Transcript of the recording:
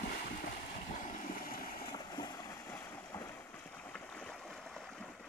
(no speech)